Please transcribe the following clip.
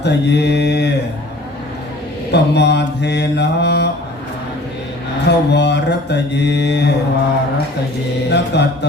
ตเย ปมาเทนะ ทวารตเย ทวารตเย นกัตต